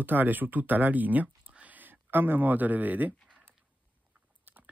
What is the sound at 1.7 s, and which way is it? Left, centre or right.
Speech, right.